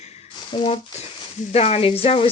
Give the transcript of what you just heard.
От, далі взяв.